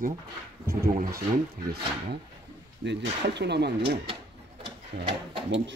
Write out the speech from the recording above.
조정을 하시면 되겠습니다. 네, 이제 8초 남았네요. 자, 멈추.